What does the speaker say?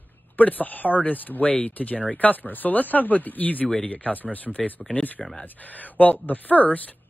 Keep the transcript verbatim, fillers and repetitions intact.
But it's the hardest way to generate customers. So let's talk about the easy way to get customers from Facebook and Instagram ads. Well, the first